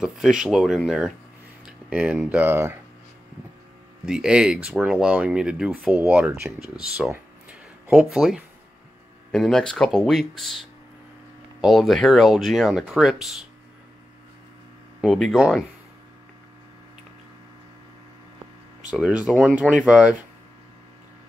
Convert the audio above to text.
The fish load in there, and the eggs weren't allowing me to do full water changes. So hopefully in the next couple weeks, all of the hair algae on the crypts will be gone. So there's the 125.